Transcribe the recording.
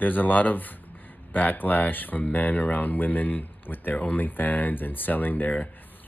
There's a lot of backlash from men around women with their OnlyFans and selling their